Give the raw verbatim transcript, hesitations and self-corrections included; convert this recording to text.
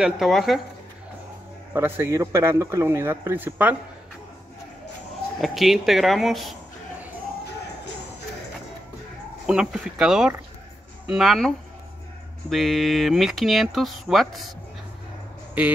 De alta baja para seguir operando con la unidad principal. Aquí integramos un amplificador nano de mil quinientos watts.